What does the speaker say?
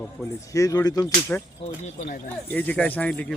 Police. ही जोडी तुमचीच आहे? हो, हे पण आहे. याची काय सांगितली?